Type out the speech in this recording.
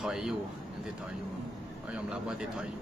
ถอยอยู่ยังติดถอยอยู่ก็ยอมรับว่าติดถอยอยู่